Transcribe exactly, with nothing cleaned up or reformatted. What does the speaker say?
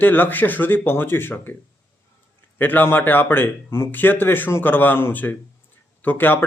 તે લક્ષ્ય સુધી પહોંચી શકે. એટલા માટે આપણે મુખ્યત્વે શું કરવાનું છે? તો કે આપણે.